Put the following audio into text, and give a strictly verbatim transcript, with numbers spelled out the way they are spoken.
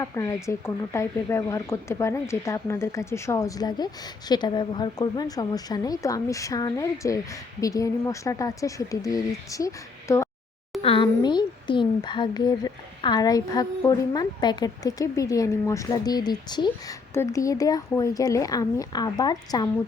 আপনারা যে কোনো টাইপের ব্যবহার করতে পারেন, যেটা আপনাদের কাছে সহজ লাগে সেটা ব্যবহার করবেন, সমস্যা নেই। তো আমি শানের যে বিরিয়ানি মশলাটা আছে সেটি দিয়ে দিচ্ছি। তো আমি তিন ভাগের আড়াই ভাগ পরিমাণ প্যাকেট থেকে বিরিয়ানি মশলা দিয়ে দিচ্ছি। তো দিয়ে দেওয়া হয়ে গেলে আমি আবার চামচ।